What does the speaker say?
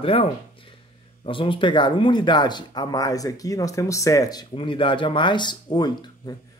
Nós vamos pegar uma unidade a mais aqui, nós temos 7. Uma unidade a mais, 8. Né?